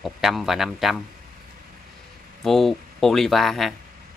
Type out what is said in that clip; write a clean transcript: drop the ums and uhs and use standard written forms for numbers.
100 và 500 Bolivar ha.